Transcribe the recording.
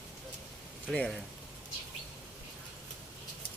เขาเรียกอะไร